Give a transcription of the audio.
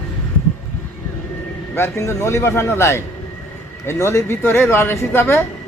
এবার কিন্তু নলি বসানো লাইন, এই নলির ভিতরে রস এসে যাবে।